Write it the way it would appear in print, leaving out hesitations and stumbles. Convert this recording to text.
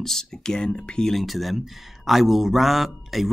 Again, appealing to them. I will a